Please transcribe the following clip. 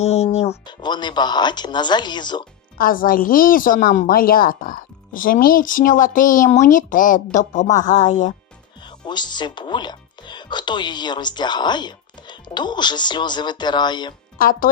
Вони багаті на залізо. А залізо нам, малята, зміцнювати імунітет допомагає. Ось цибуля. Хто її роздягає, дуже сльози витирає. А то